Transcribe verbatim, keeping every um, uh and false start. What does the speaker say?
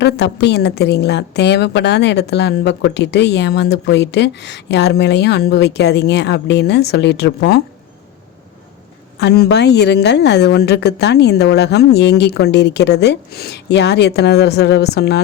தப்பு என்ன தெரியுங்களா? தேவைப்படாத இடத்துல அன்பை கொட்டிட்டு ஏமாந்து போயிட்டு யார் மேலேயும் அன்பு வைக்காதீங்க அப்படின்னு சொல்லிகிட்ருப்போம். அன்பாய் இருங்கள், அது ஒன்றுக்குத்தான் இந்த உலகம் ஏங்கிக் கொண்டிருக்கிறது. யார் எத்தனை தடவை சொன்னாலும்.